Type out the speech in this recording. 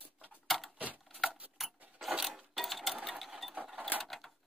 (no speech)